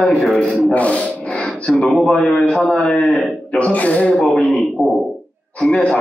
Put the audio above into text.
되어 있습니다. 지금 농우바이오의 산하에 6개 해외 법인이 있고 국내